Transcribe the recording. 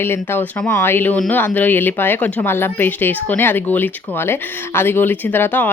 ఎంత అవసరమో ఆయిల్ అందులో ఎల్లిపాయ, కొంచెం అల్లం పేస్ట్ వేసుకొని అది గోలించుకోవాలి. అది గోలిచ్చిన తర్వాత.